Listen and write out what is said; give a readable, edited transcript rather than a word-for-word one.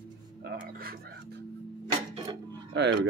Oh, crap. All right, here we go.